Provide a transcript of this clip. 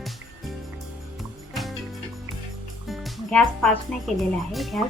Gas fast नाही केलेला आहे, गॅस.